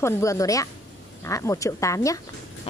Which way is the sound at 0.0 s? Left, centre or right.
Centre.